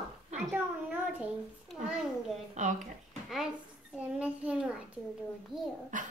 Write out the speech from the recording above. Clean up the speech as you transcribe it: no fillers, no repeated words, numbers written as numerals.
I don't know things. I'm good. Okay. I'm missing what you're doing here.